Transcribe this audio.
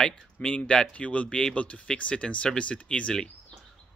Meaning that you will be able to fix it and service it easily.